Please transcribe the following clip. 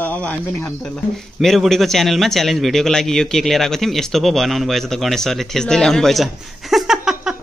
अब हामी पनि खानु त ल। मेरो बुढीको च्यानलमा च्यालेन्ज भिडियोको लागि यो केक लिएर आएको थियौँ, यस्तो पो बनाउनु भएछ त गणेश सरले, थेच्दै ल्याउनु भएछ।